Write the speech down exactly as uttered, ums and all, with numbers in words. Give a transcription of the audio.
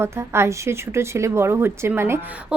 কথা। আয়ুষের ছোটো ছেলে বড় হচ্ছে মানে।